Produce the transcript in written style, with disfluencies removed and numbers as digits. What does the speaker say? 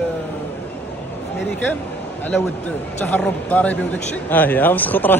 في ميريكان على ود التهرب الضريبي وداك الشيء. هي مسخط.